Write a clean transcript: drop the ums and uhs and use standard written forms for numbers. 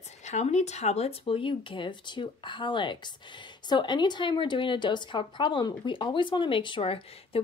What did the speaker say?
How many tablets will you give to Alex? So anytime we're doing a dose calc problem, we always want to make sure that